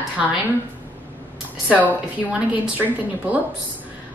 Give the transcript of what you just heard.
Time. So if you want to gain strength in your pull-ups,